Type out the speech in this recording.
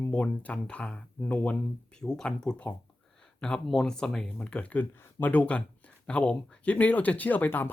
มนจันทานวลผิวพรรณผุดผ่อง นะครับ มนต์เสน่ห์มันเกิดขึ้นมาดูกันนะครับผมคลิปนี้เราจะเชื่อไปตาม